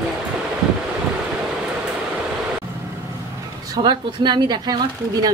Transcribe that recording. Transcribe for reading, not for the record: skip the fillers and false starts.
সবার প্রথমে আমি দেখাই আমার পুদিনা।